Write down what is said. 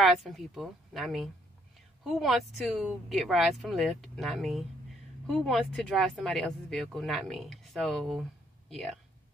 Rides from people? Not me. Who wants to get rides from Lyft? Not me. Who wants to drive somebody else's vehicle? Not me. So, yeah.